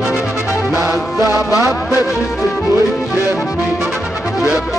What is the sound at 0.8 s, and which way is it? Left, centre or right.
Music, right.